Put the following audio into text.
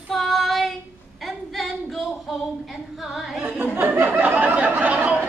Bye, and then go home and hide.